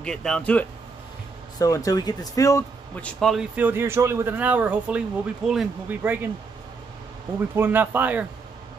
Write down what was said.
Get down to it. So until we get this filled, which will probably be filled here shortly within an hour, hopefully, we'll be pulling, we'll be breaking, we'll be pulling that fire.